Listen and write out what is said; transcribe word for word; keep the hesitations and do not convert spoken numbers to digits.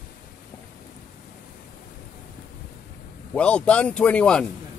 Well done, twenty-one.